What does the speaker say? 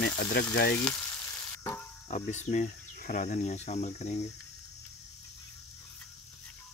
में अदरक जाएगी। अब इसमें हरा धनिया शामिल करेंगे।